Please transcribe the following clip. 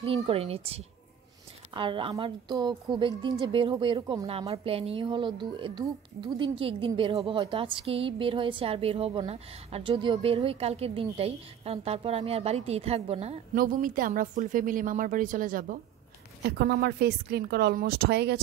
Clean করে নিচ্ছি। আর আমার তো খুব একদিন যে বের হবো এরকম না, আমার প্ল্যানই হলো দুদিন কি একদিন বের হবো, হয়তো আজকেই বের হয়েছে আর বের হবো না। আর যদিও বের হই কালকের দিনটাই, কারণ তারপর আমি আর বাড়িতেই থাকবো না। নবমীতে আমরা ফুল ফ্যামিলি মামার বাড়ি চলে যাব। এখন আমার ফেস ক্লিন করা অলমোস্ট হয়ে গেছে।